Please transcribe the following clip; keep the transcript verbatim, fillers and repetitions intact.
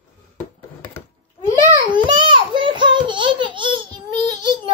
No, no, you can't eat, eat, me, eat.